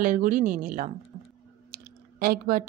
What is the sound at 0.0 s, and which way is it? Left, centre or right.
Speech, right.